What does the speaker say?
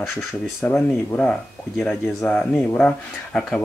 Mashusho bisaba nibura kugerageza nibura akaba.